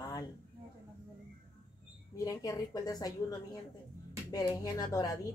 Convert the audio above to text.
Miren qué rico el desayuno, mi gente. Berenjena doradita.